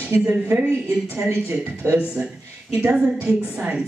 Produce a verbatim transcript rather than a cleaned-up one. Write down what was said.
He's a very intelligent person. He doesn't take sides.